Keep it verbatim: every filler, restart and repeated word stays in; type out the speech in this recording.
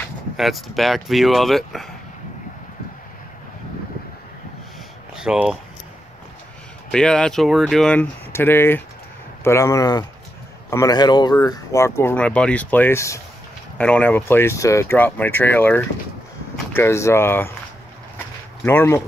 That's the back view of it. So, but yeah, that's what we're doing today. But I'm gonna, I'm gonna head over, walk over my buddy's place. I don't have a place to drop my trailer 'cause, uh, normal.